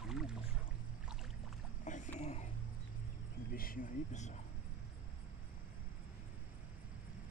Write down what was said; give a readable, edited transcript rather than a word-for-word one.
Pessoal. Mais um bichinho aí, pessoal.